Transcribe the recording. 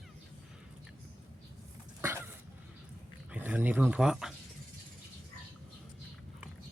ไอ้ตัวนี้เพิ่งเพาะ